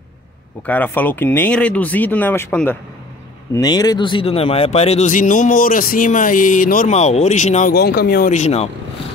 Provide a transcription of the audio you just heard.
O cara falou que nem reduzido, né, mas panda? Nem reduzido, né? Mas é para reduzir no morro acima e normal, original, igual um caminhão original.